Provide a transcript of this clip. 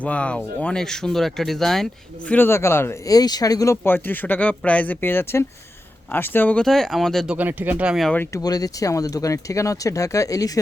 Wow, অনেক সুন্দর একটা ডিজাইন, ফিরোজা কালার। এই শাড়িগুলো 3500 টাকা প্রাইসে পেয়ে যাচ্ছেন। আসতে হবে কোথায়? আমাদের দোকানের ঠিকানাটা আমি আবার একটু বলে দিচ্ছি। আমাদের দোকানের ঠিকানা হচ্ছে ঢাকা এলিফ্যান্ট।